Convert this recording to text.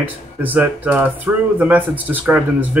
Is that through the methods described in this video,